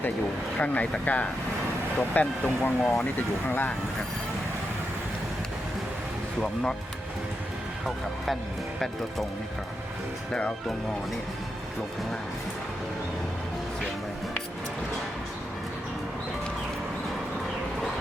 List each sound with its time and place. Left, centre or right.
0.5 s speech: left
6.4 s speech: centre